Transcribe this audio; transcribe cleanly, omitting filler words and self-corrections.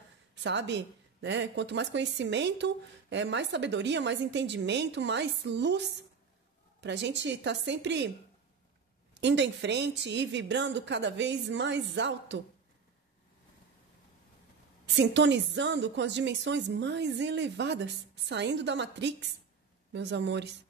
sabe? Né? Quanto mais conhecimento, mais sabedoria, mais entendimento, mais luz, pra gente tá sempre indo em frente e vibrando cada vez mais alto, sintonizando com as dimensões mais elevadas, saindo da Matrix, meus amores.